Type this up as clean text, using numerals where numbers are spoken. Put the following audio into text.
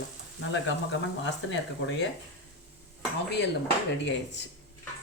நல்லா கம கமன் வாசனையாக இருக்கக்கூடிய அவியல் நமக்கு ரெடி ஆயிடுச்சு.